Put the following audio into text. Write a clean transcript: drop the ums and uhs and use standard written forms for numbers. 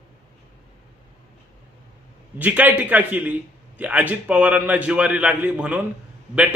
जी काय टीका केली ती अजित पवारांना जिवारी लागली म्हणून.